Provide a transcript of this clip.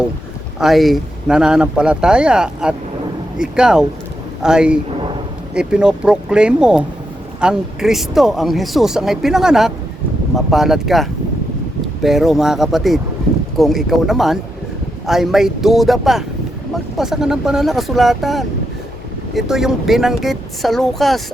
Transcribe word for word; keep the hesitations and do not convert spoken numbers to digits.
Ay nananampalataya at ikaw ay ipinoproclaim mo ang Kristo, ang Jesus, ang ipinanganak, mapalad ka. Pero mga kapatid, kung ikaw naman ay may duda pa, magbasa ka ng banal na kasulatan. Ito yung binanggit sa Lucas.